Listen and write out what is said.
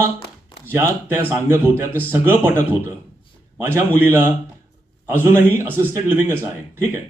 ज्या त्या सांगत होत्या ते सगळं पटत होतं. माझ्या मुलीला अजूनही असिस्टेड लिव्हिंगच आहे, ठीक आहे.